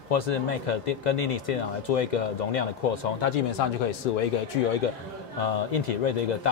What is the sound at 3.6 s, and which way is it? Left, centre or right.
Speech, left.